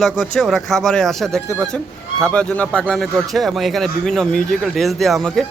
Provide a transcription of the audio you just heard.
করছে, ওরা খাবারে আসে, দেখতে পাচ্ছেন খাবারের জন্য পাগলামি করছে এবং এখানে বিভিন্ন মিউজিক্যাল ড্যান্স দিয়ে আমাকে।